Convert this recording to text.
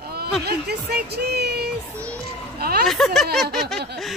Oh, look, just say cheese. Awesome.